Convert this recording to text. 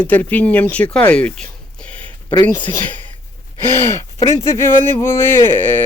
Нетерпінням чекають. В принципі, вони були.